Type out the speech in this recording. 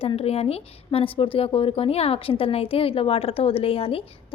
తండ్రి అని మనస్ఫూర్తిగా కోరుకొని ఆ అక్షింతలను అయితే ఇట్లా వాటర్తో వదిలేయాలి.